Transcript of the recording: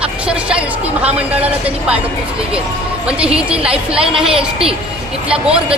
अक्षरशः ST महामंडळाला त्यांनी पाडपूस लिहिली आहे. म्हणजे ही जी लाईफलाईन आहे ST, इथल्या गोर.